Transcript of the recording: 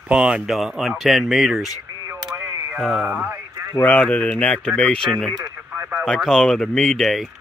Pond on 10 meters. We're out at an activation. I call it a me day.